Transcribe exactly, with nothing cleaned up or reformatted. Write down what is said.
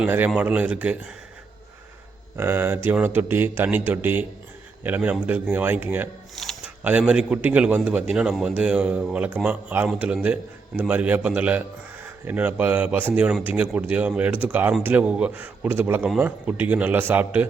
நிறைய மாடலும் இருக்குது. தீவன தொட்டி, தண்ணி தொட்டி எல்லாமே நம்மகிட்ட இருக்குங்க, வாங்கிக்கோங்க. அதே மாதிரி குட்டிகளுக்கு வந்து பார்த்திங்கன்னா நம்ம வந்து வழக்கமாக ஆரம்பத்துலேருந்து இந்த மாதிரி வேப்பந்தழை என்னென்ன ப பசுந்தீவனம் திங்கக்கூடியதோ நம்ம எடுத்து ஆரம்பத்திலே கொடுத்து பழக்கம்னா குட்டிக்கு நல்லா சாப்பிட்டு.